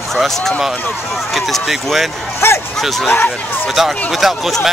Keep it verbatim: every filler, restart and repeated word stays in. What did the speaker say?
For us to come out and get this big win, feels really good. Without, without Coach Matt.